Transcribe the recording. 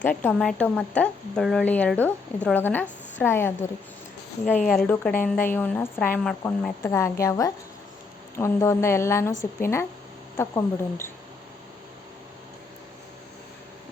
ಈಗ ಟೊಮ್ಯಾಟೊ ಮತ್ತು ಬೆಳ್ಳುಳ್ಳಿ ಎರಡು ಇದ್ರೊಳಗನ ಫ್ರೈ ಆದವು ರೀ. ಈಗ ಎರಡು ಕಡೆಯಿಂದ ಇವನ್ನ ಫ್ರೈ ಮಾಡ್ಕೊಂಡು ಮೆತ್ತಗೆ ಆಗ್ಯಾವ. ಒಂದೊಂದು ಎಲ್ಲನೂ ಸಿಪ್ಪಿನ ತಕ್ಕೊಂಬಿಡೋಣ್ರಿ.